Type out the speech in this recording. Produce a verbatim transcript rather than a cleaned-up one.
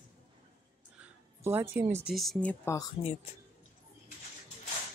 Платьями здесь не пахнет.